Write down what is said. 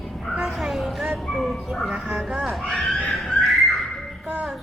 ถ้าใครก็ดูคลิปอยู่นะคะก็